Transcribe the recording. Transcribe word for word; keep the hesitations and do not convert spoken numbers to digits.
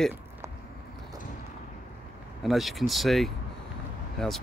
And as you can see, it has